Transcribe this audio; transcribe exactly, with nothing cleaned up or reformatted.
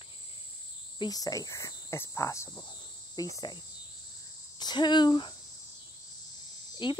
Be safe as possible. Be safe. Two, even